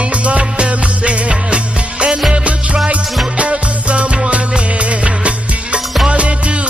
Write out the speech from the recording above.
Of themselves and never try to help someone else. All they do.